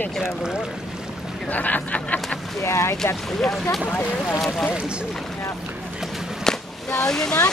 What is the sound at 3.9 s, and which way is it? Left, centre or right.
Speech, left.